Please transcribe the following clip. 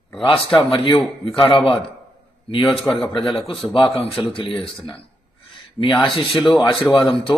రాష్ట్ర మరియు వికారాబాద్ నియోజకవర్గ ప్రజలకు శుభాకాంక్షలు తెలియజేస్తున్నాను. మీ ఆశీస్సులు, ఆశీర్వాదంతో.